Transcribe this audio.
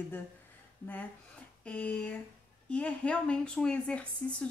Né? E é realmente um exercício.